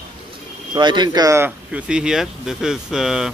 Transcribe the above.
So I think if you see here, this is